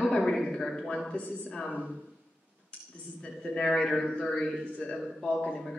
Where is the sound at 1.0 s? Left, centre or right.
Left.